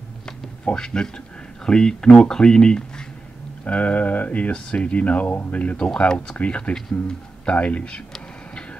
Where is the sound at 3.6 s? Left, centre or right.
Left.